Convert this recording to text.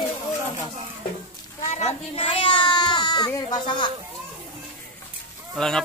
Ini dipasang nggak? Lah.